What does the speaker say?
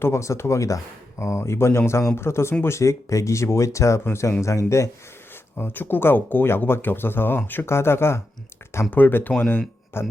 토박사 토박이다. 이번 영상은 프로토 승부식 125회차 분석 영상인데 축구가 없고 야구밖에 없어서 쉴까 하다가 단폴 배통하는